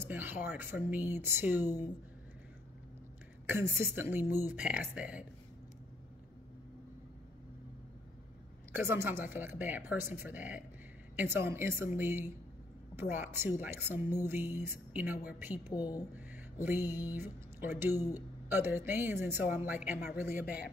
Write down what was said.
It's been hard for me to consistently move past that, because sometimes I feel like a bad person for that. And so I'm instantly brought to like some movies, you know, where people leave or do other things. And so I'm like, am I really a bad